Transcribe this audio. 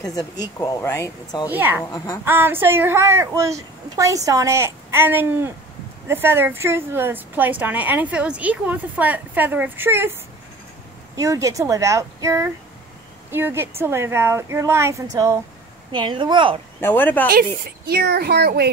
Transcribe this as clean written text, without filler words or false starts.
Because of equal, right? It's all equal. Uh-huh. So your heart was placed on it, and then the feather of truth was placed on it, and if it was equal with the feather of truth, you would get to live out your life until the end of the world. Now, what about if your heart weighed